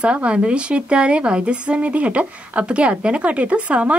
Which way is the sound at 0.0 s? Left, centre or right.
Centre.